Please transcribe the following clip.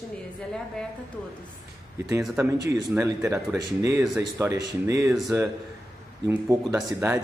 Chinesa, ela é aberta a todos. E tem exatamente isso, né? Literatura chinesa, história chinesa e um pouco da cidade.